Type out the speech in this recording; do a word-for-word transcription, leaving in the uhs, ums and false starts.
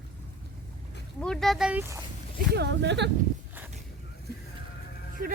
Burada da üç, üç oldu. Şurada.